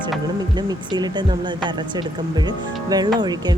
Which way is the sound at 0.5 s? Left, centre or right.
Centre.